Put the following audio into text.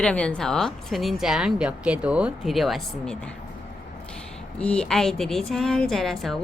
그러면서 선인장 몇 개도 들여왔습니다. 이 아이들이 잘 자라서.